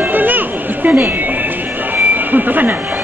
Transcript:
行ったね。本当かな。